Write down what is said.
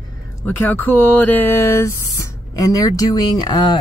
Look how cool it is. And they're doing a